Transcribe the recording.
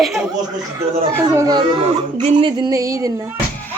Çok boş boş videolar atıyorsun. Dinle dinle, iyi dinle.